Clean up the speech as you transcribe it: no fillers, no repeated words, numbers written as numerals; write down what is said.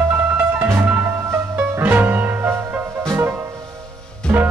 (no speech)